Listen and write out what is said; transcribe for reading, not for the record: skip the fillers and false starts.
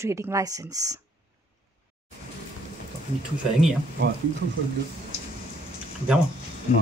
Trading license. Ni thu sha ngi ya. Biang.